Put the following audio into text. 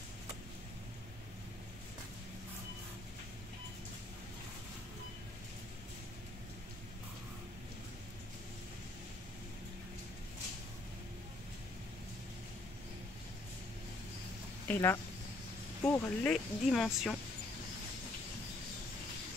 Et là, pour les dimensions.